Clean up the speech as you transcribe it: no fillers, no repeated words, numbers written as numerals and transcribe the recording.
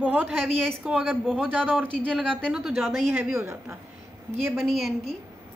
बहुत हैवी है, इसको अगर बहुत ज़्यादा और चीज़ें लगाते हैं ना तो ज़्यादा ही हैवी हो जाता। ये बनी है इनकी।